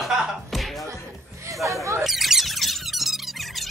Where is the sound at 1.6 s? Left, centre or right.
Right.